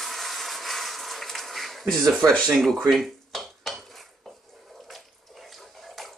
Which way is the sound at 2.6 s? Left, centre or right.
Centre.